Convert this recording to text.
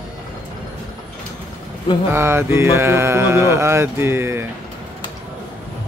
Hadi ya, hadi.